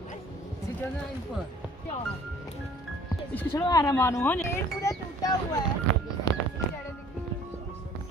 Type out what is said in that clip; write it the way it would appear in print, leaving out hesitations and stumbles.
इसको चलो आराम मानो। पेड़ पूरा टूटा हुआ है।